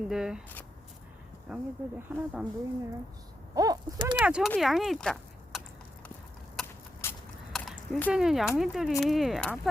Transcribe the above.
근데 양이들이 하나도 안 보이네요. 어? 소니야, 저기 양이 있다. 요새는 양이들이 아파트.